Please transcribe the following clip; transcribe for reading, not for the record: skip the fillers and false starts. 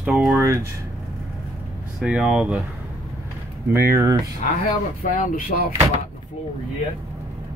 Storage. See all the mirrors. I haven't found a soft spot in the floor yet.